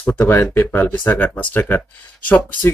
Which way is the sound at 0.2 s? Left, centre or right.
Left.